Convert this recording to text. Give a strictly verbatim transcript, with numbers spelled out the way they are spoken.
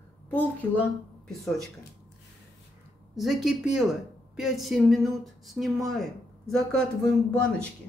Полкило песочка. Закипело. пять-семь минут. Снимаем. Закатываем в баночки.